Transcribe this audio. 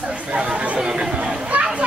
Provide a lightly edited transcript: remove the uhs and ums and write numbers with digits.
可以啊，你可以再拿给他。